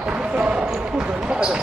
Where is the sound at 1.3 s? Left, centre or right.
Centre.